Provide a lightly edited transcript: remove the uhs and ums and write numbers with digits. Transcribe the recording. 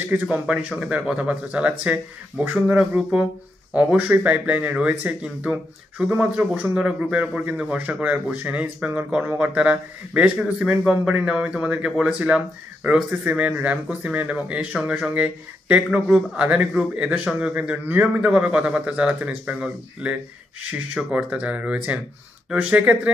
কিছু কোম্পানির সঙ্গে তারা কথাবার্তা চালাচ্ছে। বসুন্ধরা গ্রুপও অবশ্যই পাইপলাইনে রয়েছে, কিন্তু শুধুমাত্র বসুন্ধরা গ্রুপের ওপর কিন্তু ভরসা করে আর বসে নেই ইস্টবেঙ্গল কর্মকর্তারা। বেশ কিছু সিমেন্ট কোম্পানির নাম আমি তোমাদেরকে বলেছিলাম, রস্তি সিমেন্ট, র্যামকো সিমেন্ট এবং এর সঙ্গে সঙ্গে techno group, Adani group, এদের সঙ্গেও কিন্তু নিয়মিতভাবে কথাবার্তা চালাচ্ছেন ইস্টবেঙ্গলের শীর্ষকর্তা যারা রয়েছেন। তো সেক্ষেত্রে